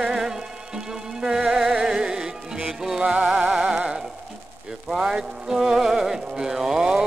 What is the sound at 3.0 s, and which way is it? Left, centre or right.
Music, right.